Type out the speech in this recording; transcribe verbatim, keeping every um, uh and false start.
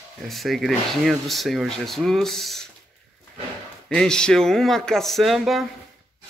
Essa é a igrejinha do Senhor Jesus. Encheu uma caçamba.